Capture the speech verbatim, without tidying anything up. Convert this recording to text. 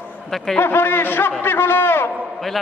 কুফরি শক্তিগুলো।